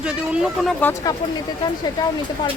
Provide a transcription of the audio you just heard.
যদি অন্য কোনো গজ কাপড় নিতে চান সেটাও নিতে পারবেন।